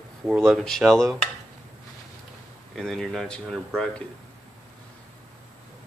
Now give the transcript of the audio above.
411 shallow, and then your 1900 bracket.